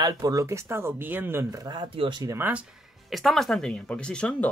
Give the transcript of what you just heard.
Por lo que he estado viendo en ratios y demás, están bastante bien, porque si son dos.